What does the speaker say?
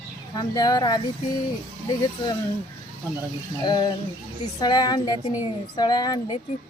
थांबल्यावर आली ती लगेच ती सळ्या आणल्या तिने, सळ्या आणल्या ती.